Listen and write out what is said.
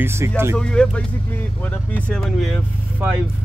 Basically. Yeah, so you have basically, with the P7 we have 5.